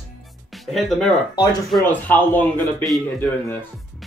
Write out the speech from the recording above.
It hit the mirror. I just realised how long I'm going to be here doing this.